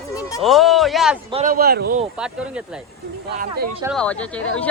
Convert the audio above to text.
हो, यस, बरोबर. हो, पाठ करून घेतलाय. तो आमच्या विशाल भावाच्या चेहऱ्या विशाल.